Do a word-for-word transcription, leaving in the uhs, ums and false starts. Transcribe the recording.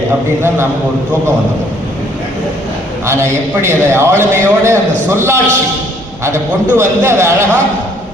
அப்படின்னா நமக்கு ஒரு தூக்கம் வந்தது. ஆனால் எப்படி அதை ஆளுமையோடு அந்த சொல்லாட்சி அதை கொண்டு வந்து அதை அழகாக.